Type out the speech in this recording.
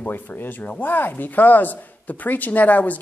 Boy for Israel. Why? Because the preaching that I was